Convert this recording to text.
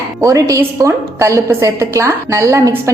1 teaspoon கல்லுப்பு சேர்த்துக்கலாம். நல்லா மிக்ஸ்.